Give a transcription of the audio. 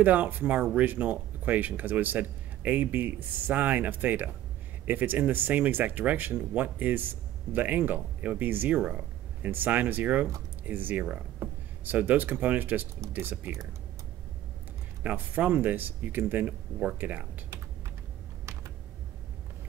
That out from our original equation because it was said AB sine of theta. If it's in the same exact direction, what is the angle? It would be 0, and sine of 0 is 0. So those components just disappear. Now from this, you can then work it out.